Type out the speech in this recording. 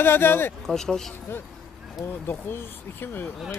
Hadi hadi hadi. Kaç kaç? O 9-2 mi? Ona.